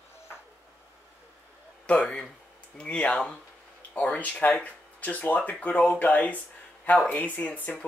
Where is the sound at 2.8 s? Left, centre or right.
Centre.